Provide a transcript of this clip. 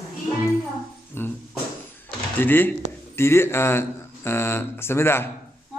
弟弟，弟弟，思密达。